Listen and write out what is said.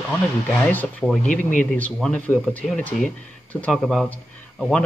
All of you guys for giving me this wonderful opportunity to talk about one.